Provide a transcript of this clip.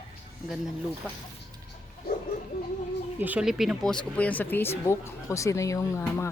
Ang gandang lupa. Usually, pinupost ko po yan sa Facebook kung sino yung mga